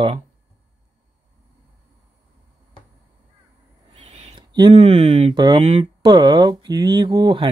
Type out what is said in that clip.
인범법 위구한.